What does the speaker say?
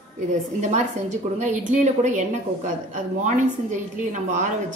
இது இந்த மாதிரி செஞ்சு கொடுங்க. இட்லியில் கூட எண்ணெய் கோக்காது. அது மார்னிங் செஞ்ச இட்லியை நம்ம ஆற வச்சு.